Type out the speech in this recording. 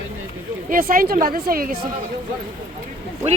예, 사인 좀 받으세요, 여기서. 우리.